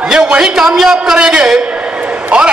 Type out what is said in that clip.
ये वही कामयाब करेंगे। और।